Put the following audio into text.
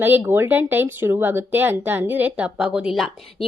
ನಿಮಗೆ golden time ಶುರುವಾಗುತ್ತೆ ಅಂತ ಅಂದಿದ್ರೆ ತಪ್ಪಾಗೋದಿಲ್ಲ. ನೀವು.